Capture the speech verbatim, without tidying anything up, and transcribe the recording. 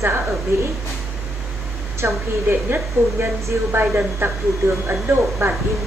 Dã ở Mỹ. Trong khi đệ nhất phu nhân Jill Biden tặng Thủ tướng Ấn Độ bản in.